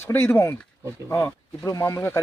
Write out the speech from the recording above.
ఇది బాగుంది. ఓకే. ఇప్పుడు మామూలుగా.